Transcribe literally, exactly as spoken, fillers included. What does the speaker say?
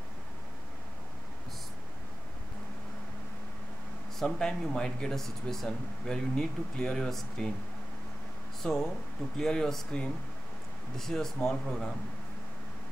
Sometime you might get a situation where you need to clear your screen. So to clear your screen, this is a small program.